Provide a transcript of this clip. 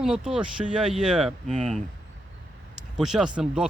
Того, що я є почесним доктором.